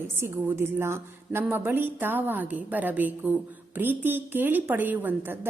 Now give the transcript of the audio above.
ಸಿಗುವುದಿಲ್ಲ. ನಮ್ಮ ಬಳಿ ತಾವಾಗೆ ಬರಬೇಕು. ಪ್ರೀತಿ ಕೇಳಿ ಪಡೆಯುವಂಥದ್ದು.